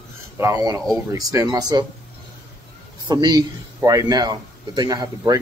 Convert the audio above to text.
But I don't want to overextend myself. For me, right now, the thing I have to break